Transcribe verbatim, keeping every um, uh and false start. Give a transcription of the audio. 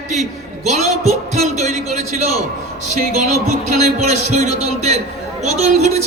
একটি গণঅভ্যুত্থান তৈরি করেছিল। সেই গণঅভ্যুত্থানের পরে স্বৈরতন্ত্রের পতন ঘটেছিল।